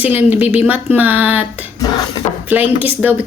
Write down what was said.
Lang ni Bibi Matmat. Flying kiss daw.